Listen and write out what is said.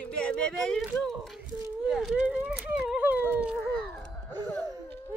بیا، بیا، بیا.